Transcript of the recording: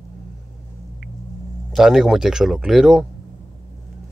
Τα ανοίγουμε και εξ ολοκλήρου.